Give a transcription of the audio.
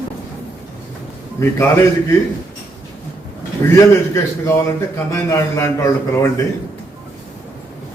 మీ కాలేజీకి real education కావాలంటే కన్నయ్య నాయుడు లాంటి వాళ్ళు పిలవండి.